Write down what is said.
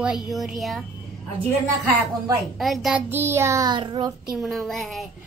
भाई हो रिया। और जिगर ना खाया कौन भाई? अरे दादी यार रोटी बनावे है।